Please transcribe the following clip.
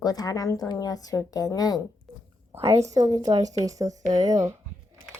사람 손이었을 때는 과일 쏘기도 할 수 있었어요.